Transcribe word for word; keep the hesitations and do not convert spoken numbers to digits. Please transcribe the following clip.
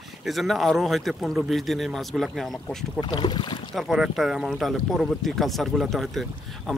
এই জন্য আরও হয়তো পনেরো বিশ দিন এই মাছগুলোকে নিয়ে আমার কষ্ট করতে হবে। তারপর একটা অ্যামাউন্ট আলে পরবর্তী কালচারগুলোতে হয়তো।